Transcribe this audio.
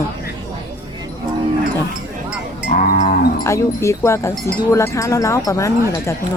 จ้ะ อายุปีกว่าก็สิอยู่ราคาราวๆ ประมาณนี้แหละจ้ะพี่น้อง